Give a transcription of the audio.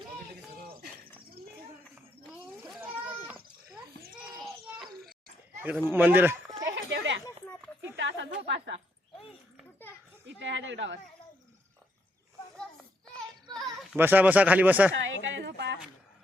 इकडं मंदिर. तेवढ्या तिथं असा झोप असा इथे ह्या दगडावर. बसा बसा, खाली बसा. चला, एकाने झोपा.